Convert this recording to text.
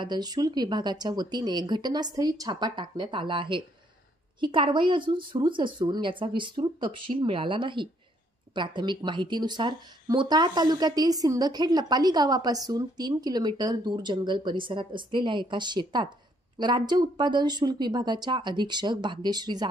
उत्पादन शुल्क विभागाच्या वतीने घटनास्थळी छापा टाकण्यात आला आहे. ही कारवाई अजून सुरूच असून याचा विस्तृत तपशील मिळाला नाही. प्राथमिक माहितीनुसार मोताळा तालुक्यातील सिंदखेड लपाली गावापासून 3 किलोमीटर दूर जंगल परिसरात असलेल्या एका शेतात राज्य उत्पादन शुल्क विभागाच्या अधीक्षक भाग्यश्री.